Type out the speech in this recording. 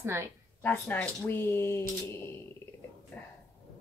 Night. Last night we.